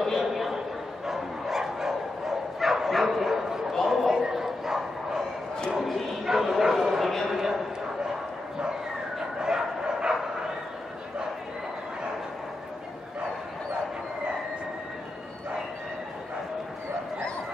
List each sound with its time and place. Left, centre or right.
0.2 s a sound: centre
1.0 s bow-wow: centre
5.9 s bow-wow: centre
6.2 s bow-wow: centre
7.3 s a sound: centre
9.4 s bow-wow: centre